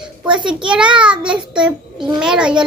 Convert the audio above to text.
Pues si quieres hables tú primero, yo.